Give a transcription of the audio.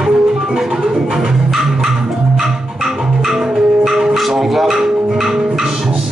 Song Club.